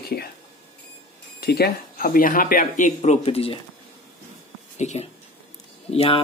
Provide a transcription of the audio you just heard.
देखिए, ठीक है। अब यहाँ पे आप एक प्रोब पे दीजिए, देखिए यहाँ।